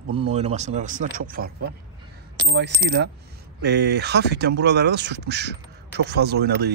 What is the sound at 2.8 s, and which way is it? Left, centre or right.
Speech, right.